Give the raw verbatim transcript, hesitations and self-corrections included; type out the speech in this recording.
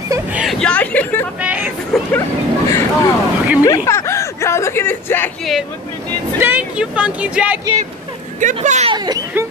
Y'all, my face. Oh, look at me. Y'all, look at this jacket. Thank you, funky jacket. Goodbye.